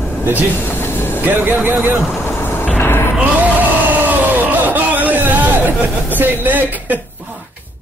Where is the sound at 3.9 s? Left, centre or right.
Right.